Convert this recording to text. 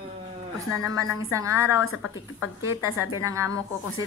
Tapos na naman ang isang araw sa pakikipagkita, sabi ng amo ko kung sino.